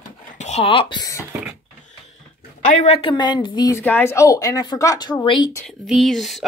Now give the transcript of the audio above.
Pops. I recommend these guys. Oh, and I forgot to rate these.